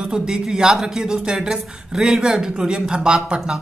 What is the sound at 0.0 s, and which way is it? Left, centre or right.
A woman's voice, centre.